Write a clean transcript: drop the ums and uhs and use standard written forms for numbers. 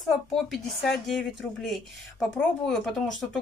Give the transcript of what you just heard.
По 59 рублей. Попробую, потому что